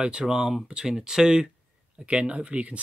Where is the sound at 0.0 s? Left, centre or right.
Centre.